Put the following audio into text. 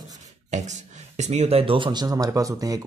x। इसमें ये होता है दो फंक्शंस हमारे पास होते हैं, एक।